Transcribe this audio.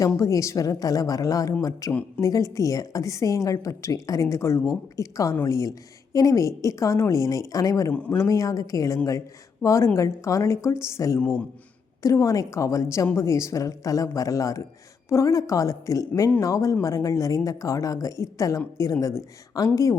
ஜம்புகேஸ்வரர் தல வரலாறு மற்றும் நிகழ்த்திய அதிசயங்கள் பற்றி அறிந்து கொள்வோம் இக்காணொளியில். எனவே இக்காணொளியினை அனைவரும் முழுமையாக கேளுங்கள். வாருங்கள், காணொளிக்குள் செல்வோம். திருவானைக்காவல் ஜம்புகேஸ்வரர் தல வரலாறு. புராண காலத்தில் வெண் நாவல் மரங்கள் நிறைந்த காடாக இத்தலம் இருந்தது. அங்கே.